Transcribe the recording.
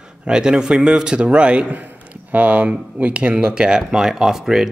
All right, then if we move to the right, we can look at my off-grid